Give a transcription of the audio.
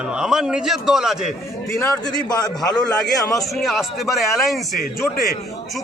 আমার নিজের দল আছে, তিনার যদি ভালো লাগে আমার সঙ্গে আসতে পারে অ্যালায়েন্সে, জোটে।